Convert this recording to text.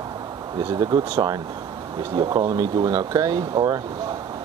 Is it a good sign? Is the economy doing okay, or?